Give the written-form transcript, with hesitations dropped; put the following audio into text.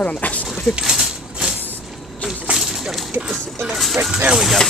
On the escalator. Jesus, gotta get this in there. Right, there we go.